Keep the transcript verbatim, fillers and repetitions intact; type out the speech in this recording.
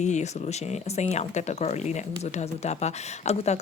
တွေဆိုလို့ရှိရင်အစိမ်းရောင် category လေးနဲ့အခုဆိုဒါဆိုဒါပါအကုသ။